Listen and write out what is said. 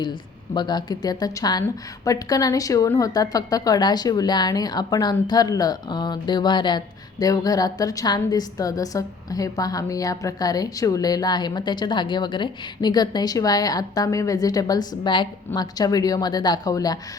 बघा किती आता छान पटकन आणि शिवून होतात. फक्त कडा शिवल्या आणि आपण अंथरलं देव्हाऱ्यात, देवघरात तर छान दिसतं. जसं हे पहा, मी या प्रकारे शिवलेलं आहे. मग त्याचे धागे वगैरे निघत नाही. शिवाय आत्ता मी व्हेजिटेबल्स बॅग मागच्या व्हिडिओमध्ये दाखवल्या.